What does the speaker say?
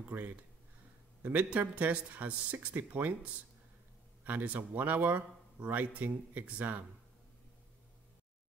Grade. The midterm test has 60 points and is a 1-hour writing exam.